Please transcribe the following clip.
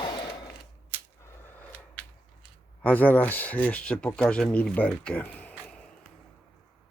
A zaraz jeszcze pokażę Milberkę.